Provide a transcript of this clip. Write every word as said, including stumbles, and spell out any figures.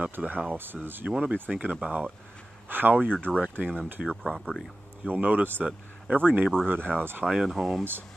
Up to the house is you want to be thinking about how you're directing them to your property. You'll notice that every neighborhood has high-end homes.